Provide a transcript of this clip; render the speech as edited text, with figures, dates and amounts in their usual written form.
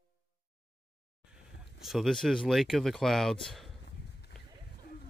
So this is Lake of the Clouds.